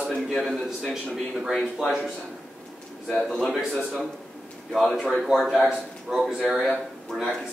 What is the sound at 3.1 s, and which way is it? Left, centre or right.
A man's voice, centre.